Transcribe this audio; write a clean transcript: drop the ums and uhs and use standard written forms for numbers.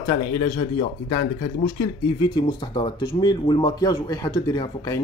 تاع العلاج هذه، إذا عندك هذا المشكل évitez مستحضرات التجميل والماكياج واي حاجة ديريها فوق عينيك.